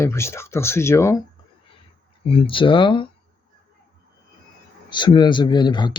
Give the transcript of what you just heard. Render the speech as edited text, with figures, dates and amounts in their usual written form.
붓이 탁탁 쓰죠. 문자 쓰면서 면이 바뀌.